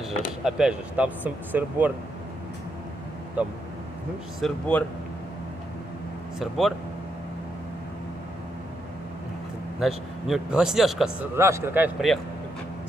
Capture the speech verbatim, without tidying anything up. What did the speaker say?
Же, опять же, там сыр-бор, там сыр-бор, сыр-бор. Знаешь, у него Белоснежка с Рашки наконец приехала.